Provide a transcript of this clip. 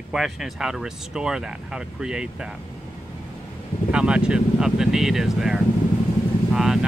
The question is how to restore that, how to create that. How much of the need is there?